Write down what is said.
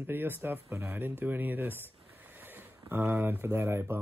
Video stuff, but I didn't do any of this. And for that, I apologize.